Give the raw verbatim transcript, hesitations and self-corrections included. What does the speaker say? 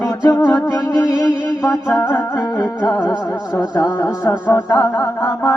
যদি বাঁচাতে চাস সদা সর্বদা আমার।